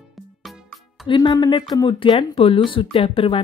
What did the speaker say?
5 menit kemudian bolu sudah berwarna.